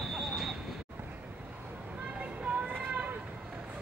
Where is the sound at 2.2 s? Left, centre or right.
Right.